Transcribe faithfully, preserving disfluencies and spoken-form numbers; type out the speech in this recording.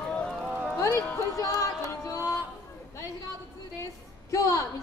こんにちは、こんにちは。ライフガードツーです。今日は。